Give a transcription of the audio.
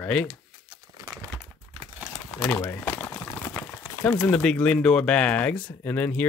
Right? Anyway, comes in the big Lindor bags, and then here